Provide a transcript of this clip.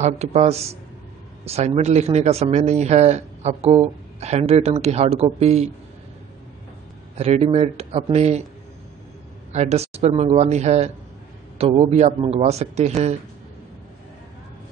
आपके पास असाइनमेंट लिखने का समय नहीं है, आपको हैंड रिटन की hard copy readymade अपने एड्रेस पर मंगवानी है तो वो भी आप मंगवा सकते हैं।